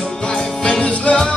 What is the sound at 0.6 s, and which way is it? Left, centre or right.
Music, left.